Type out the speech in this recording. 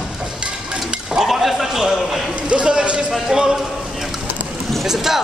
To vám nestačilo, Helene. Dostatečně pomalu. Já se ptám.